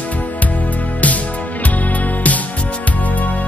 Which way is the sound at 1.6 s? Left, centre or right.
Left.